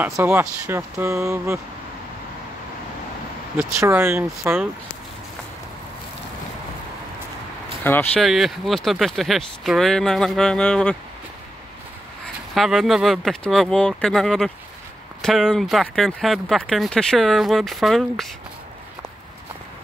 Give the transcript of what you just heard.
That's the last shot of the train, folks. And I'll show you a little bit of history, and then I'm going to have another bit of a walk, and I'm going to turn back and head back into Sherwood, folks.